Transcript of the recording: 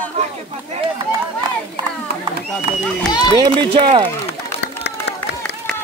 Bien, bicha.